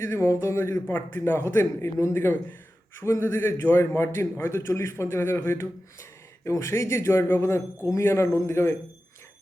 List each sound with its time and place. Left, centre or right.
0.0 s a man's voice: left